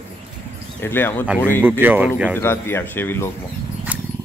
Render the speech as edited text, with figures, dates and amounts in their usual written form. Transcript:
એટલે અમે થોડું આ લીંબુ કેવો થોડું ગુજરાતી આવશે વિલોગમાં.